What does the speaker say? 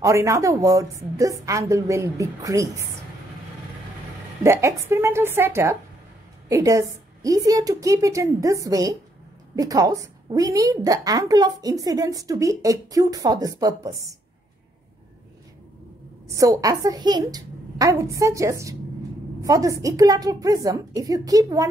Or in other words, this angle will decrease. The experimental setup, it is easier to keep it in this way because we need the angle of incidence to be acute for this purpose. So as a hint, I would suggest for this equilateral prism, if you keep one